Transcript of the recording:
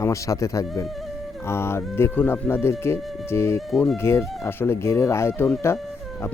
আমার সাথে থাকবেন। আর দেখুন আপনাদেরকে যে কোন ঘের, আসলে ঘেরের আয়তনটা।